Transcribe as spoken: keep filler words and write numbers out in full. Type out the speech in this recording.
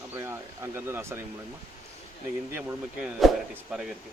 அப்புறம் அங்கேருந்து நர்சரி மூலயமா இன்றைக்கி இந்தியா முழுமைக்கும் வெரைட்டிஸ் பரவி இருக்குது.